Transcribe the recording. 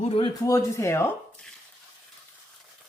물을 부어주세요.